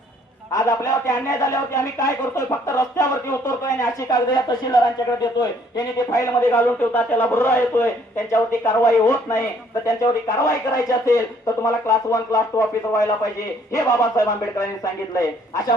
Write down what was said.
आज आपल्यावरती अन्याय झाल्यावरती आम्ही काय करतोय? फक्त रस्त्यावरती उतरतोय आणि अशी कागद या तहसीलदारांच्याकडे देतोय. त्यांनी ते फाईलमध्ये घालून ठेवतात, त्याला भुर्रा येतोय, त्यांच्यावरती कारवाई होत नाही. तर त्यांच्यावरती कारवाई करायची असेल तर तुम्हाला class 1, class 2 officer व्हायला पाहिजे, हे बाबासाहेब आंबेडकरांनी सांगितलंय. अशा.